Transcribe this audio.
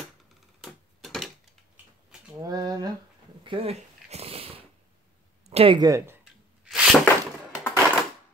And okay. Okay, good.